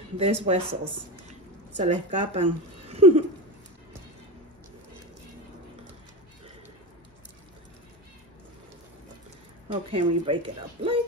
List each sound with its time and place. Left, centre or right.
0.2 s speech: centre
1.8 s speech: centre
2.9 s a sound: centre
9.7 s speech: centre